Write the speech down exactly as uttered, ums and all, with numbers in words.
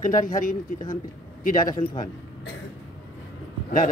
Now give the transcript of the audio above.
Kendari hari ini tidak hampir tidak ada sentuhan. Tidak ada.